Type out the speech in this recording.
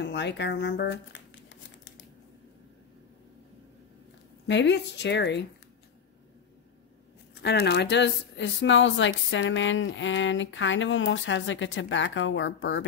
Like, I remember. Maybe it's cherry. I don't know. It smells like cinnamon, and it kind of almost has like a tobacco or bourbon.